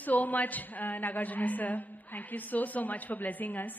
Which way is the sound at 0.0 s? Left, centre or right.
Left.